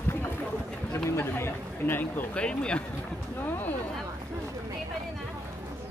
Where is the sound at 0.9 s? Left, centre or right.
Left.